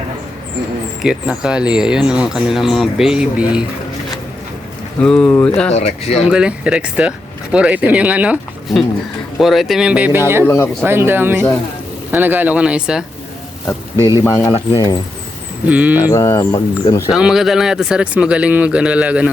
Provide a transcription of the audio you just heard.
Cute na kali. Ayun ang mga kanilang mga baby. Uy, ah, Ito, Rex yan. Ang galing. Rex to? Puro itim yung ano? Puro itim yung baby niya. May hinalo lang ako sa Ay, ang dami. kanya isa. Ah, naghalo ko ng isa? At may limang anak niya eh. Para mag ano siya. Ang maganda lang yata sa Rex, magaling mag-alaga ng